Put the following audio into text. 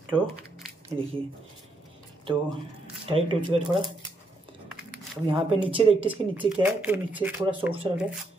तो ये देखिए, तो टाइट हो चुका है थोड़ा। अब यहाँ पे नीचे देखते हैं इसके नीचे क्या है, तो नीचे थोड़ा सॉफ्ट सा लग रहा है।